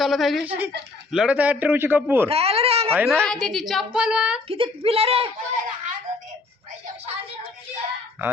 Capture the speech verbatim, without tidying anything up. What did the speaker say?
चालत आहे ते? लढत आहे वाटते ऋषी कपूर. काय रे? आहे ना? त्याची चप्पल वा. किती पिला रे?